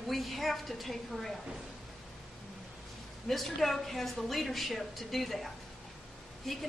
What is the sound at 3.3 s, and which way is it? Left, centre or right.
A woman's voice, centre.